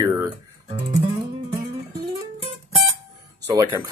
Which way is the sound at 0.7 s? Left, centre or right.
Right.